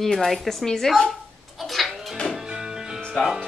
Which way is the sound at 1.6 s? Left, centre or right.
Centre.